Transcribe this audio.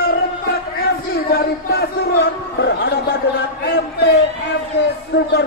Rempak FC dari Pasuruan berhadapan dengan MPFC Super.